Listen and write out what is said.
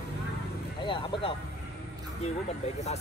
Thấy ấm bức không? Chiêu của mình bị người ta.